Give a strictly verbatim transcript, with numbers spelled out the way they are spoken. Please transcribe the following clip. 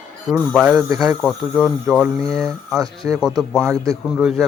চলুন বাইরে দেখায় কতজন জল নিয়ে আসছে, কত বাঁক দেখুন রয়েছে।